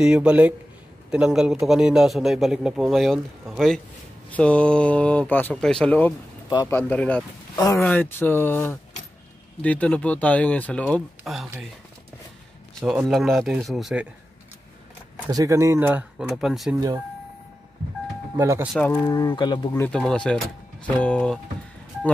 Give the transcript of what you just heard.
Balik. Tinanggal ko to kanina, so naibalik na po ngayon. Okay. So, pasok tayo sa loob. Papaandarin natin. Alright, so dito na po tayo ngayon sa loob. Okay. So, on lang natin yung susi. Kasi kanina, kung napansin nyo, malakas ang kalabog nito mga sir. So,